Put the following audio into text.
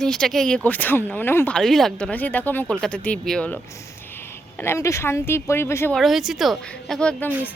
জিনিসটাকে ইয়ে করতাম না, মানে আমার ভালোই লাগতো না। সেই দেখো আমার কলকাতাতেই বিয়ে হলো। মানে আমি একটু শান্তির পরিবেশে বড় হয়েছি তো, দেখো একদম।